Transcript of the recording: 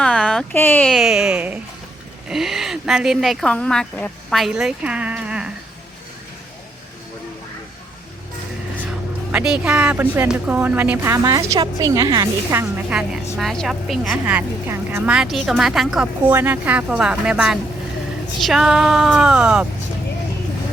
โอเค นารินได้ของมักแล้วไปเลยค่ะ สวัสดีค่ะเพื่อนๆทุกคนวันนี้พามาช้อปปิ้งอาหารอีกครั้งนะคะเนี่ยมาช้อปปิ้งอาหารอีกครั้งค่ะมาที่ก็มาทั้งครอบครัวนะคะ เพราะว่าแม่บ้าน ชอบ